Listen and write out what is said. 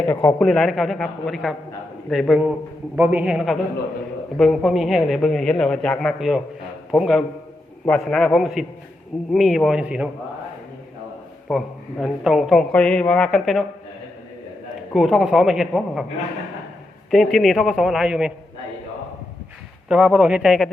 ก็ขอบคุณหลายๆนะครับเด้อครับสวัสดีครับได้เบิ่งบ่มีแห้งนะครับเด้อ เบิ่งพอมีแห้งได้เบิ่งเห็นแล้วก็อยากมักอยู่ ผมกับ วาสนาผมสิ มีบ่จังซี่เนาะ บ่อันต้องค่อยว่ากันไปเนาะ กู้ธกสมาเฮ็ดบ่ครับ ที่นี่ธกสหลายอยู่ไหม ได้อีก แต่ว่าบ่ต้องเฮ็ดใจกัน